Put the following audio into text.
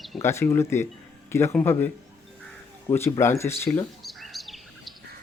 গাছগুলোতে কীরকমভাবে কচি ব্রাঞ্চ এসেছিলো।